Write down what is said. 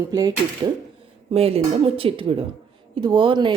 Plate ಇಟ್ಟು ಮೇಲಿಂದ ಮುಚ್ಚಿಟ್ಬಿಡುವ. ಇದು ಓವರ್ ನೈಟ್.